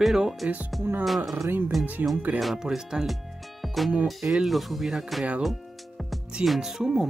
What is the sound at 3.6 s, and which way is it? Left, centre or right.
Music, centre.